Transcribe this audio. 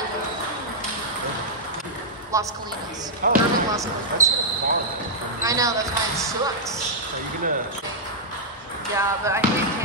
Las Colinas. Oh. Irving Las Colinas. That's far. I know, that's why it sucks. Are you gonna? Yeah, but I can't.